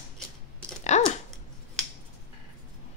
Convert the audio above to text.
Ah!